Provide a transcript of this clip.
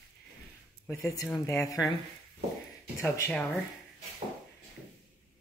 With its own bathroom, tub shower.